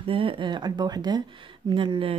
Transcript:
علبة واحدة من.